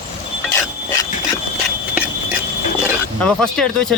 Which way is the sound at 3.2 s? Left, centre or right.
Centre.